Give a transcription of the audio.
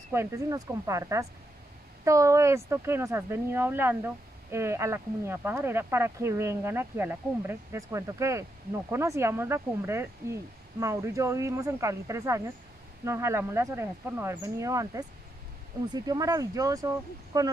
Cuentes y nos compartas todo esto que nos has venido hablando a la comunidad pajarera para que vengan aquí a la cumbre. Les cuento que no conocíamos la cumbre y Mauro y yo vivimos en Cali 3 años, nos jalamos las orejas por no haber venido antes. Un sitio maravilloso, con